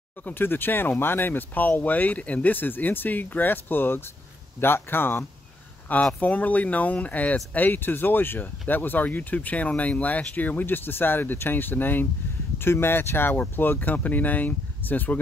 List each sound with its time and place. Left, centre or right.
0.2 s speech: left